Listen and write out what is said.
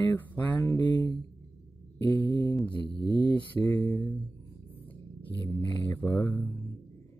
Find in Jesus. He never.